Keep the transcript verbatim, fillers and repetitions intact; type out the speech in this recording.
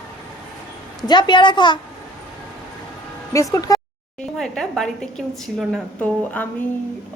যা পেয়ারা খা, বিস্কুট খা। এই সময়টা বাড়িতে কেউ ছিল না, তো আমি।